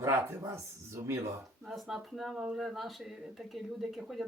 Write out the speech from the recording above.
Грати вас зуміло. Нас натхнило вже наші такі люди, які ходять.